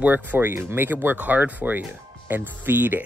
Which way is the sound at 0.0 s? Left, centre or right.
Right.